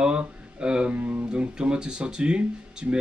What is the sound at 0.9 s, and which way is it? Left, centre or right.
Speech, right.